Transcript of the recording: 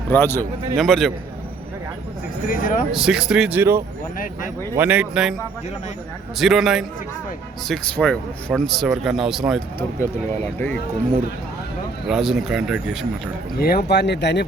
రాజు. Number చెప్పు. 630. 630. 189. 189. 09. 09. 65. 65. Funds ఎవరికన్నా అవసరం అయితే, తూర్పు కావాలంటే ఈ కొమ్మూరు రాజును కాంటాక్ట్ చేసి మాట్లాడుకోండి. ఏం పని ధని.